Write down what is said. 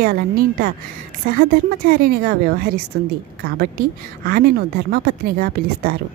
అన్నింటా సహధర్మచారిణిగా వ్యవహరిస్తుంది కాబట్టి ఆమెను ధర్మపత్నిగా పిలుస్తారు.